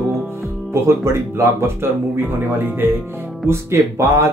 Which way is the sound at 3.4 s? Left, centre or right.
Right.